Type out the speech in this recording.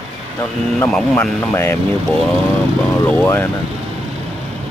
Nó mỏng manh, nó mềm như bộ lụa đó.